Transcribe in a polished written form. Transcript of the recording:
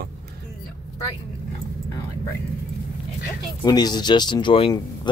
No, Brighton. No, I don't like Brighton. Wendy's is just enjoying the